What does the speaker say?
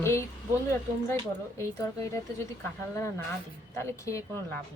এই বন্ধুরা তোমরাই বলো, এই তরকারিটাতে যদি কাঁঠাল দানা না দিই তাহলে খেয়ে কোনো লাভ নেই।